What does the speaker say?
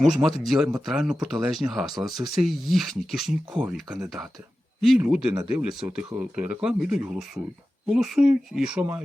Можуть мати діаметрально протилежні гасла, але це все їхні кишенькові кандидати. І люди надивляться тої реклами, йдуть, голосують. Голосують, і що мають?